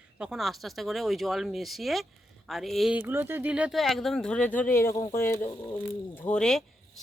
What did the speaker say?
তখন আস্তে আস্তে করে ওই জল মিশিয়ে, আর এইগুলোতে দিলে তো একদম ধরে ধরে এরকম করে ধরে।